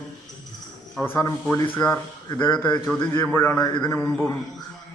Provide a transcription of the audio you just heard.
അവസാനം പോലീസുകാർ ഇദ്ദേഹത്തെ ചോദ്യം ചെയ്യുമ്പോഴാണ് ഇതിനു മുമ്പും.